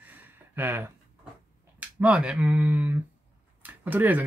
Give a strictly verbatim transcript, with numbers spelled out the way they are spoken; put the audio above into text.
えー、まあね、うーん。まあ、とりあえずね、